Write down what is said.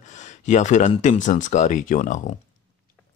या फिर अंतिम संस्कार ही क्यों ना हो।